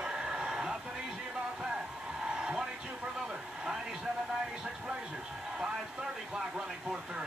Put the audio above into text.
Nothing easy about that. 22 for Lillard. 97-96 Blazers. 5:30 clock running fourth period.